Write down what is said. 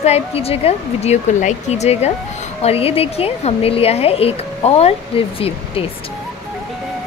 Subscribe कीजिएगा, video को like कीजिएगा। और ये देखिए हमने लिया है एक और रिव्यू टेस्ट।